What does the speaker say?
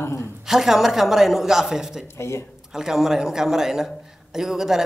Halkaa markaa marayno iga afeeftay. Halkaa marayna, markaa marayna ayuu iga daray.